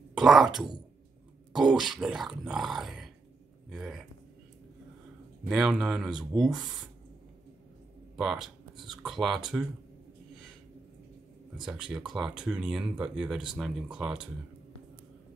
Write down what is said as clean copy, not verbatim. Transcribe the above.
Klaatu. Yeah. Now known as Wolf, but this is Klaatu. It's actually a Klatooinian, but yeah, they just named him Klaatu.